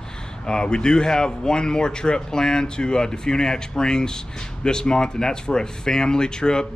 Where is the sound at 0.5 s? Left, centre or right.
Left.